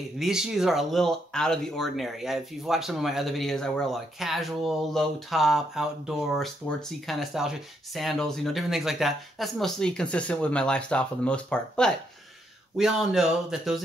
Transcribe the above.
These shoes are a little out of the ordinary. If you've watched some of my other videos, I wear a lot of casual, low top, outdoor, sportsy kind of style shoes, sandals, you know, different things like that. That's mostly consistent with my lifestyle for the most part. But we all know that those